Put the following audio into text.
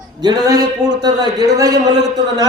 ಗಿಡದಾಗೆ ಕೂಡ್ತದ, ಗಿಡದಾಗೆ ಮಲಗುತ್ತದ.